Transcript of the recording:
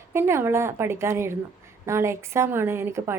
പിന്നെ അവളെ പഠിക്കാനിരുന്നു. നാളെ എക്സാമാണ്, എനിക്ക്.